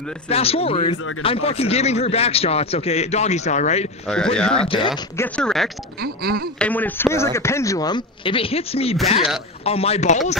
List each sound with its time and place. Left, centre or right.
0.3 s a man's voice: left
4.4 s speech: centre
4.6 s speech: centre
5.9 s a sound: right
6.6 s a man's voice: centre; by 10.3 s left